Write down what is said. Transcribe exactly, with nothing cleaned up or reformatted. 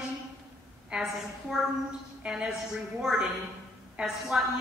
As important and as rewarding as what